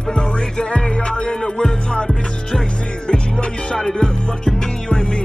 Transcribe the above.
For no reason. AR in the wintertime, bitches Drake season. Bitch, you know you shot it up. Fuck you mean you ain't mean.